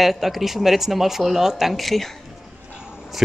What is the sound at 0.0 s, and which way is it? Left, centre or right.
Speech, centre.